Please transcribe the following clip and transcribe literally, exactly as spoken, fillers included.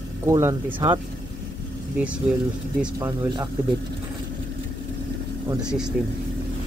Coolant is hot, this will this fan will activate on the system.